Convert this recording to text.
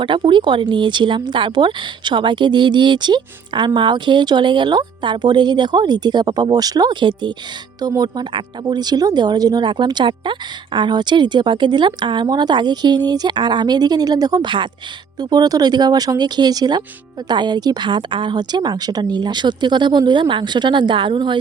কটা পুরি করে নিয়েছিলাম, তারপর সবাইকে দিয়ে দিয়েছি আর মাও খেয়ে চলে গেল। তারপরে যে দেখো ঋতিকা পাপা বসলো খেতে। তো মোটমাট 8টা পুরি ছিল, দেওয়ার জন্য রাখলাম 4টা, আর হচ্ছে ঋতিকা পাপাকে দিলাম। আর মনা তো আগে খেয়ে নিয়েছে। আর আমি এদিকে নিলাম দেখো ভাত, দুপুরে তো ঋতিকা বাবার সঙ্গে খেয়েছিলাম, তো তাই আর কি ভাত আর হচ্ছে মাংসটা নিলাম। সত্যি কথা বন্ধুরা, মাংসটা না দারুণ হয়।